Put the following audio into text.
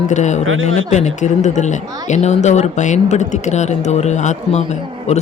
ஒரு நினைப்பு எனக்கு இருந்ததில்லை. என்னை வந்து அவர் பயன்படுத்திக்கிறார், இந்த ஒரு ஆத்மாவை ஒரு.